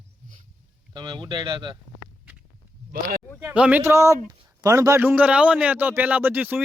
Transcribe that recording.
તમે ઉડાડ્યા હતા. તો મિત્રો, ભણભા ડુંગર આવો ને તો પેલા બધી સુવિધા.